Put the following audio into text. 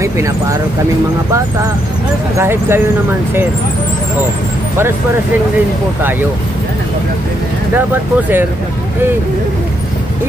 Pinapaaral kaming mga bata. Kahit kayo naman, sir. Oh, pares-pares rin po tayo. Dapat po, sir, eh,